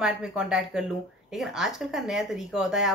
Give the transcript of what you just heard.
में कांटेक्ट कर लूँ। लेकिन आजकल का नया तरीका होता है, आप